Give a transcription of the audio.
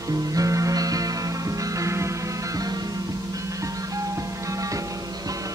(no speech)